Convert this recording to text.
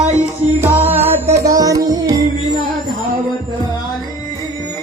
आईची गात गाणी विना धावत आली.